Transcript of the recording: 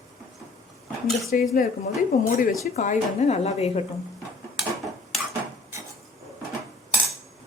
இந்த ஸ்டேஜில் இருக்கும்போது இப்போ மூடி வச்சு காய் வந்து நல்லா வேகட்டும்.